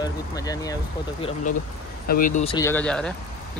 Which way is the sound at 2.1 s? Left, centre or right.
Left.